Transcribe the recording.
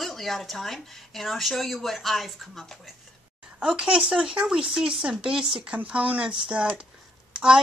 Out of time, and I'll show you what I've come up with. Okay, so here we see some basic components that I